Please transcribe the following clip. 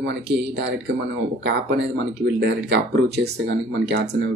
మనకి డైరెక్ట్గా మనం ఒక యాప్ అనేది మనకి వీళ్ళు డైరెక్ట్గా అప్రూవ్ చేస్తే కానీ మనకి యాడ్స్ అనేవి.